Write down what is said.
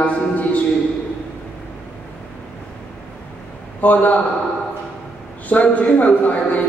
先知說：看啊，上主向大地。